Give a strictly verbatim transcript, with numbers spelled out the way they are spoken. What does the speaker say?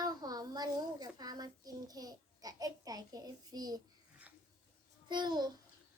ข้าวหอมวันนี้จะพามากินเคไก่เอ็กไก่ เค เอฟ ซี ซึ่ง